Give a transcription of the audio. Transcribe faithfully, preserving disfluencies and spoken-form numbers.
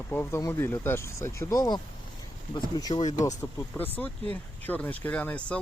По автомобілю теж все чудово. Безключовий доступ тут присутній, чорний шкіряний салон.